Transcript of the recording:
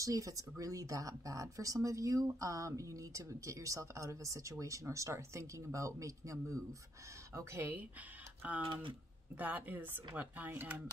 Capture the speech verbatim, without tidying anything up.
If it's really that bad for some of you, um, you need to get yourself out of a situation or start thinking about making a move. Okay. Um, that is what I am.